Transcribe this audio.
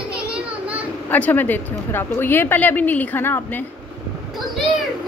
अच्छा मैं देती हूँ फिर आप लोगों को। ये पहले अभी नहीं लिखा ना आपने।